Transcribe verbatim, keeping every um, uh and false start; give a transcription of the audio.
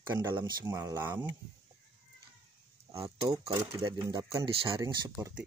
Dalam semalam, atau kalau tidak diendapkan disaring seperti.